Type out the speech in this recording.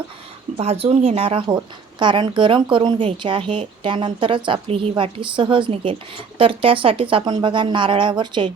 भाजून घेणार आहोत, कारण गरम करून घ्यायचे आहे, त्यानंतरच आपली ही वाटी सहज निघेल. तर त्यासाठीच आपण बघा नारळावरचे.